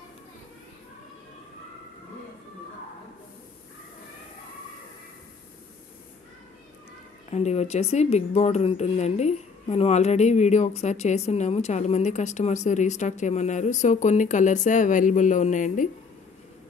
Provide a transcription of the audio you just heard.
And ఇవి వచ్చేసి big border ఉంటుందండి. మనం ఆల్రెడీ వీడియో ఒకసారి చేస్తున్నాము, చాలామంది కస్టమర్స్ రీస్టాక్ చేయమన్నారు. సో కొన్ని కలర్సే అవైలబుల్లో ఉన్నాయండి.